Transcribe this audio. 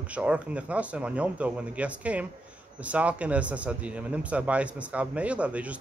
On Yom Tov, when the guests came, they just